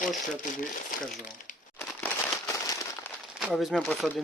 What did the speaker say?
Ось що я тобі скажу. А візьмемо просто один.